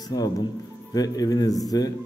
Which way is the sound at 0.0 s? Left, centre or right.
Centre.